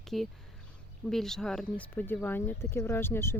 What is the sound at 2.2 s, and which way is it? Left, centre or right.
Speech, left.